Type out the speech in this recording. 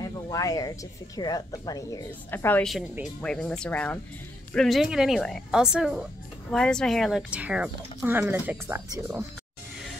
I have a wire to figure out the bunny ears. I probably shouldn't be waving this around, but I'm doing it anyway. Also, why does my hair look terrible? I'm gonna fix that too.